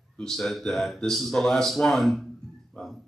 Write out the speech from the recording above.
Who said that this is the last one. Well,